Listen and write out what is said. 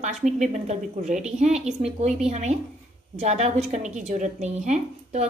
5 minute में बनकर बिल्कुल रेडी हैं। इसमें कोई भी हमें ज़्यादा कुछ करने की ज़रूरत नहीं है। तो।